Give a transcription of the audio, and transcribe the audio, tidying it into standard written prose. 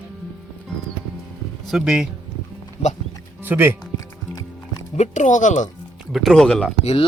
ಸುಬ್ಬಿ. ಬಾ. ಸುಬ್ಬಿ. ಬಿಟ್ಟರು ಹೋಗಲ್ಲ ಅದು. ಬಿಟ್ಟರು ಹೋಗಲ್ಲ. ಇಲ್ಲ.